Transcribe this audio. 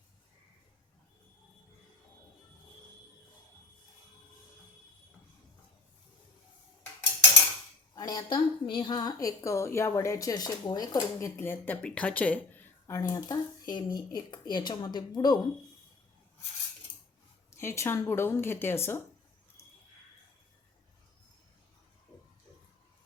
आणि आता मी हा एक या वड्याचे असे गोळे करून घेतले आहेत त्या पिठाचे. आणि आता हे मी एक याच्यामध्ये बुडवून हे छान बुडवून घेते असं.